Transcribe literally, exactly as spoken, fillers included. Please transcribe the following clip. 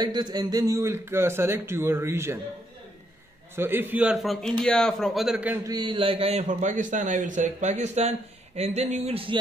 This, and then you will uh, select your region. So if you are from India, from other country, like I am from Pakistan, I will select Pakistan, and then you will see.